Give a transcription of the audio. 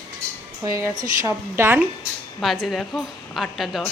হয়ে গেছে সব ডান। বাজে দেখো 8:10।